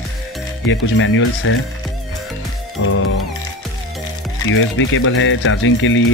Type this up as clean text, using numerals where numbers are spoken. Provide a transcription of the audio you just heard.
ये कुछ मैनुअल्स है, USB cable है चार्जिंग के लिए।